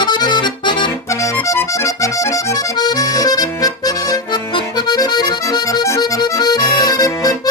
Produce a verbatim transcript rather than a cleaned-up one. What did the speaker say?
(no speech)